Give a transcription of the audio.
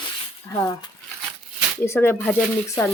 हां, हे सगळ्या भाज्या मिक्स.